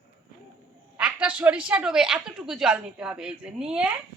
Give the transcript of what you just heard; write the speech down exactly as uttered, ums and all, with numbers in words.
একটা সরিষা ডোবে এতটুকু জল নিতে হবে, এই যে নিয়ে।